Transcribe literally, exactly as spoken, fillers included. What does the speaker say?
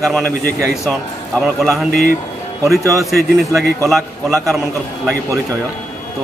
ମାନେ ବି ଯିଏକି ଆଇସନ୍, ଆମର କଳାହାଣ୍ଡି ପରିଚୟ ସେ ଜିନିଷ ଲାଗି, କଳା କଳାକାରମାନଙ୍କର ଲାଗି ପରିଚୟ। ତ।